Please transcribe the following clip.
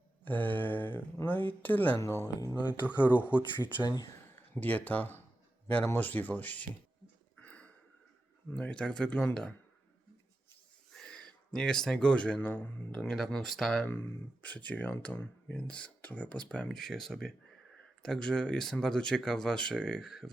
No i tyle, no. No i trochę ruchu, ćwiczeń, dieta w miarę możliwości. No i tak wygląda. Nie jest najgorzej, no. Do niedawno wstałem przed 9, więc trochę pospałem dzisiaj sobie. Także jestem bardzo ciekaw waszych